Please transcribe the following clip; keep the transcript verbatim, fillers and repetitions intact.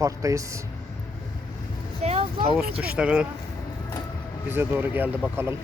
Parktayız. Tavus kuşları bize doğru geldi bakalım.